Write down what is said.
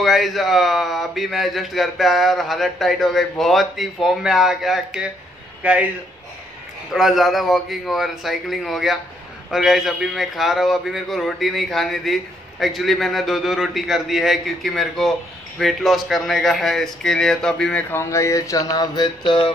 Guys अभी मैं just घर पे आया और हालत टाइट हो गई, बहुत ही फॉर्म में आ गया के गाइज थोड़ा ज़्यादा वॉकिंग और साइकिलिंग हो गया। और गाइज अभी मैं खा रहा हूँ, अभी मेरे को रोटी नहीं खानी थी एक्चुअली, मैंने दो दो रोटी कर दी है क्योंकि मेरे को वेट लॉस करने का है इसके लिए। तो अभी मैं खाऊंगा ये चना विथ।